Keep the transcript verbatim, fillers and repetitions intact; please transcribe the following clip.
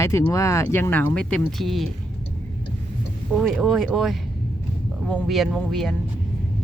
ายถึงว่ายังหนาวไม่เต็มที่ โอ้ยโอ้ยโอ้ย วงเวียนวงเวียน